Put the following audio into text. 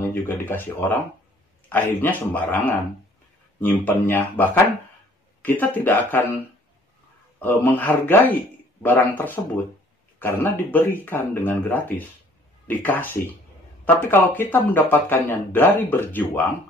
Juga dikasih orang, akhirnya sembarangan nyimpennya. Bahkan kita tidak akan menghargai barang tersebut karena diberikan dengan gratis, dikasih. Tapi kalau kita mendapatkannya dari berjuang,